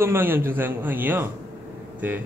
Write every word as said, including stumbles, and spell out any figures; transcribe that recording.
근막염 증상이요. 네.